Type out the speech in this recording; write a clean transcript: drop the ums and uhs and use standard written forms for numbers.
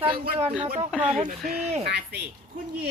จันจวนนะเจ้าค่ะท่านพี่ มาสิ คุณหญิ